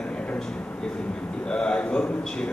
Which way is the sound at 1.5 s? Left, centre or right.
Centre.